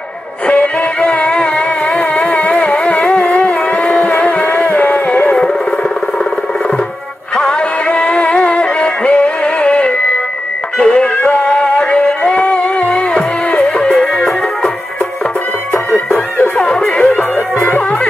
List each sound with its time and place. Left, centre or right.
0.5 s music: left
7.3 s music: centre
16.5 s music: centre